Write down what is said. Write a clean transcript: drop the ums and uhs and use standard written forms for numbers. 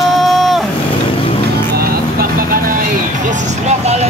Ang Bakbakanay. This is local.